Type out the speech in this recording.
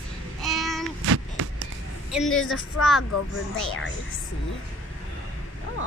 And there's a frog over there, you see. Oh.